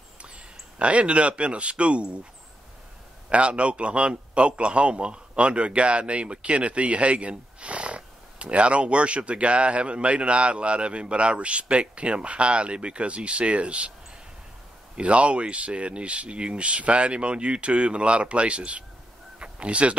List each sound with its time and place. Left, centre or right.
0.7 s a man's voice: right
3.3 s a man's voice: right
15.0 s a man's voice: right